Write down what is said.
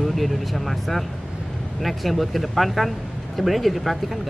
Di Indonesia Master. Nextnya buat ke depan kan sebenarnya jadi pelatih kan.